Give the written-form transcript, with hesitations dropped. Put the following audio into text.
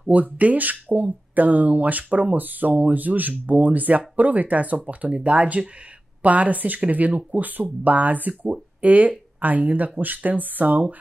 O descontão, as promoções, os bônus e aproveitar essa oportunidade para se inscrever no curso básico e ainda com extensão.